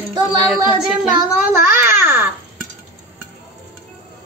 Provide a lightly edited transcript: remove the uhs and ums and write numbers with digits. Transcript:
Dolarlarından ola.